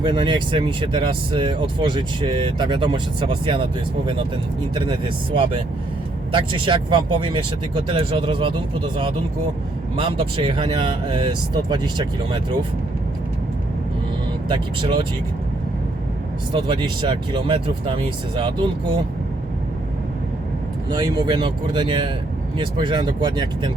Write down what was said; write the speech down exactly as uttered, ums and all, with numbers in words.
Mówię, no nie chce mi się teraz y, otworzyć y, ta wiadomość od Sebastiana, to jest, mówię, no ten internet jest słaby. Tak czy siak wam powiem jeszcze tylko tyle, że od rozładunku do załadunku mam do przejechania y, sto dwadzieścia kilometrów. Mm, Taki przelocik. sto dwadzieścia kilometrów na miejsce załadunku. No i mówię, no kurde, nie, nie spojrzałem dokładnie, jaki ten